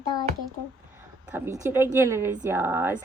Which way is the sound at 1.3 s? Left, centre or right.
Centre.